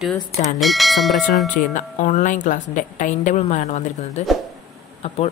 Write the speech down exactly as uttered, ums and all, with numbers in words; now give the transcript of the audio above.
ചാനലിൽ സംപ്രേഷണം ചെയ്യുന്ന ഓൺലൈൻ ക്ലാസ്സിന്റെ ടൈം ടേബിളുമായാണ് വന്നിരിക്കുന്നത്. അപ്പോൾ.